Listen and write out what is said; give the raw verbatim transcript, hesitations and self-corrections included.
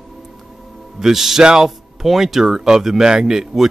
The south pointer of the magnet, which